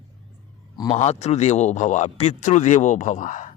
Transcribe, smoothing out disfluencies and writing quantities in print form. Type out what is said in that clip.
Matrudevobhava, Pitrudevobhava.